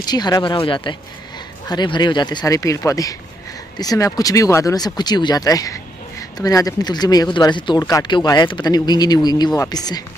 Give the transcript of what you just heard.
ही हरा भरा हो जाता है, हरे भरे हो जाते हैं सारे पेड़ पौधे। तो इस समय आप कुछ भी उगा दो ना, सब कुछ ही उग जाता है। तो मैंने आज अपनी तुलसी मैया को दोबारा से तोड़ काट के उगाया है, तो पता नहीं उगेंगी नहीं उगेंगी वो वापस से।